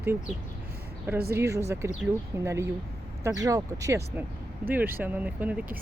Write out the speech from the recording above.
Бутилки розріжу, закріплю і налью. Так жалко, чесно. Дивишся на них, вони такі.